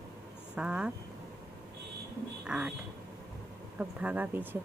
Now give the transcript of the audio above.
7, 8। अब धागा पीछे।